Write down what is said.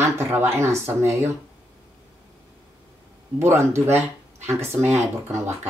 Maanta rabaa inaan sameeyo buran dubaa. Waxaan ka sameeyahay burkana waa.